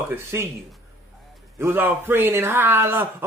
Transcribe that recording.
See you. It was all praying and holler.